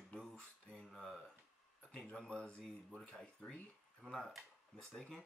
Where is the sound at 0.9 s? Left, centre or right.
Centre.